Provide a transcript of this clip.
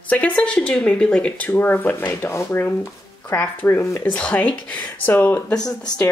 So I guess I should do maybe like a tour of what my doll room, craft room is like. So this is the